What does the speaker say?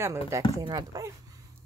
I'll move that cleaner out of the way.